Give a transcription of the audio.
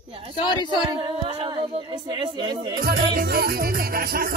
Sorry, sorry.